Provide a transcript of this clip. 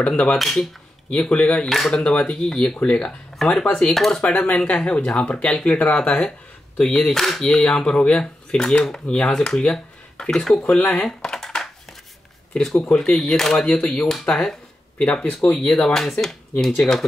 Button दबाते कि ये खुलेगा, ये बटन दबाते कि ये खुलेगा। हमारे पास एक और स्पाइडरमैन का है जहाँ पर कैलकुलेटर आता है। तो ये देखिए ये यहाँ पर हो गया, फिर ये यहाँ से खुल गया, फिर इसको खोलना है, फिर इसको खोल के ये दबा दिया तो ये उठता है, फिर आप इसको ये दबाने से ये नीचे का खुल।